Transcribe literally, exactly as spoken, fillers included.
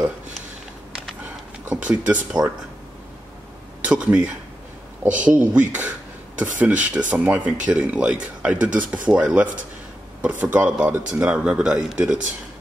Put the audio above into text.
Complete this part. Took me a whole week to finish this. I'm not even kidding. Like, I did this before I left, but I forgot about it, and then I remembered I did it.